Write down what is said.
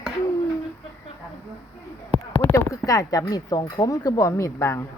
โอ้ย เจ้าคือกล้าจับมีดสองคม คือบ่เอามีดบาง